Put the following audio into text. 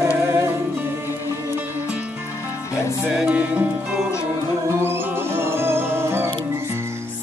Ben senin kulunum.